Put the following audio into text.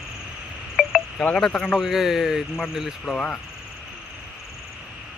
ಕೆಳಗಡೆ ತಗೊಂಡೋಗಿ ಇದು ಮಾಡಿ ನಿಲ್ಲಿಸ್ಬಿಡವ.